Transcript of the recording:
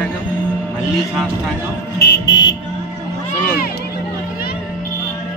మళ్ళీ సాష్టాంగం. ముసలోళ్ళు.